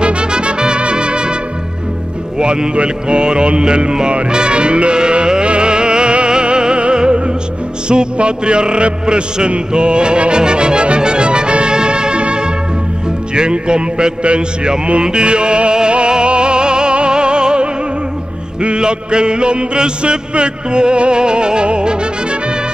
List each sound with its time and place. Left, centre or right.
0.0 s trumpet: right
2.3 s music: right